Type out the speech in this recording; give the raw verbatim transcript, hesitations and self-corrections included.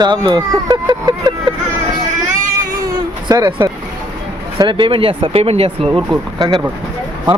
షాప్లో. సరే సరే సరే, పేమెంట్ చేస్తా, పేమెంట్ చేస్తా. ఊరుకు ఊరుకు, కంగారు పడు. మన.